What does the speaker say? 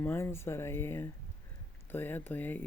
Manzarayı doya doya.